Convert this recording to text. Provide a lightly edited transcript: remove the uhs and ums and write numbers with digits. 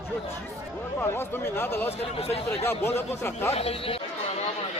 Idiotice. Bola pra nós, dominada lá, os caras não conseguem entregar a bola, é contra-ataque.